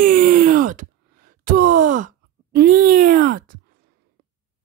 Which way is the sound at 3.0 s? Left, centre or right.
Right.